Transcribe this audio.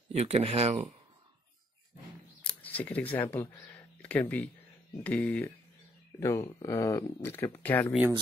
You can have second example, it can be the, you know, it can be cadmium.